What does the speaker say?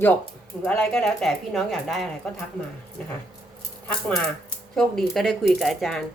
หยกหรืออะไรก็แล้วแต่พี่น้องอยากได้อะไรก็ทักมานะคะ ทักมาโชคดีก็ได้คุยกับอาจารย์